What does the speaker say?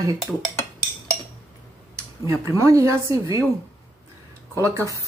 Minha prima, onde já se viu? Coloca.